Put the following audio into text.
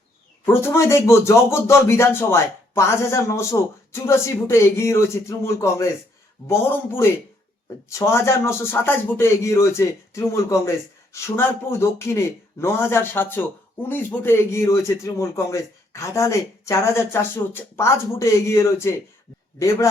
প্রথমে দেখব জগদ্দল বিধানসভায় 5984 ভোটে এগিয়ে রয়েছে তৃণমূল কংগ্রেস। বহরমপুরে 6927 ভোটে এগিয়ে রয়েছে তৃণমূল কংগ্রেস। সোনারপুর দক্ষিণে 9719 ভোটে এগিয়ে রয়েছে তৃণমূল কংগ্রেস। ঘাটালে 4405 ভোটে এগিয়ে রয়েছে। ডেবরা।